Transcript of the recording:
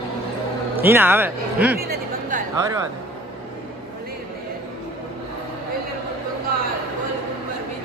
હિના આવે. હવે રેવા દે. બંગાળ.